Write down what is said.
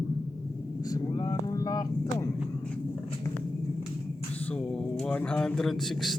Simula nung lockdown. So, 106.